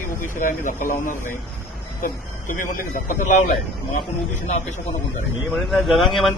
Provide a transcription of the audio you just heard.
ओबीसीला आम्ही धक्का लावणार नाही, तर तुम्ही म्हणले की धक्का तर लावलाय, मग आपण ओबीसीना अपेक्षा कोणाकडून करायची? मी म्हणून ना, जरांगे.